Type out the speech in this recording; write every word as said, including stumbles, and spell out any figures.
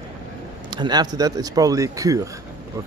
And after that it's probably Chur. Or